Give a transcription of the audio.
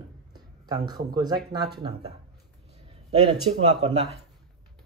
Càng không có rách nát chút nào cả. Đây là chiếc loa còn lại.